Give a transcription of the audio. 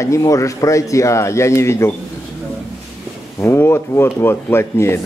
Не можешь пройти. А, я не видел. Вот, вот, вот, плотнее.